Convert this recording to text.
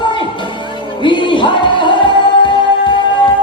위하여.